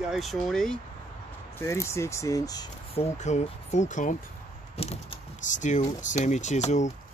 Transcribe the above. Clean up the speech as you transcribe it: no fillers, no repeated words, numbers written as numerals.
Go Shawnee, 36 inch full comp steel semi chisel.